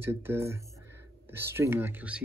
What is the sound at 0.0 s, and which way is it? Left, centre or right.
Speech, centre.